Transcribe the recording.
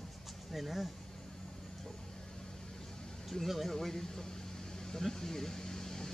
នេះណាជួយងើប វិញ។